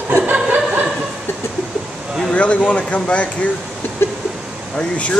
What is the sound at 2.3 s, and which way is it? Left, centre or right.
Speech, left.